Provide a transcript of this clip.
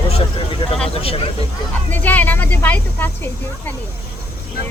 অবশ্যই আপনার ভিডিওটা মনোযোগ সহকারে দেখবেন। আপনি যান, আমাদের বাড়ি তো কাছে, যে ওখানে।